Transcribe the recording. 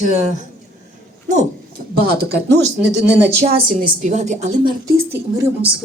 Ну, багато кажуть, ну ж не на часі, не співати, але ми артисти і ми робимо свою.